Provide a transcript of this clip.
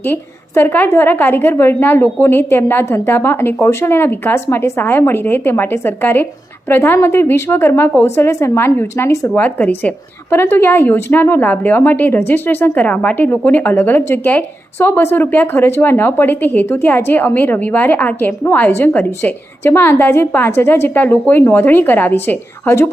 કે સરકાર દ્વારા કારીગર વર્ગના લોકોને તેમના ધંધામાં અને કૌશલ્યના વિકાસ માટે સહાય મળી રહે તે માટે સરકારે પ્રધાનમંત્રી વિશ્વકર્મા કૌશલ્ય સન્માન યોજનાની શરૂઆત કરી છે. પરંતુ આ યોજનાનો લાભ લેવા માટે રજિસ્ટ્રેશન કરાવવા માટે લોકોને અલગ અલગ જગ્યાએ 100-200 રૂપિયા ખર્ચવા ન પડે તે હેતુથી આજે અમે રવિવારે આ કેમ્પનું આયોજન કર્યું છે, જેમાં અંદાજિત 5000 જેટલા લોકોએ નોંધણી કરાવી છે. હજુ.